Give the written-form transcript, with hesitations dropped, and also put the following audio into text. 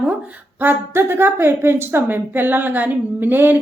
పద్ధతిగా పెంచుతాం మేము పిల్లల్ని. కానీ నేను.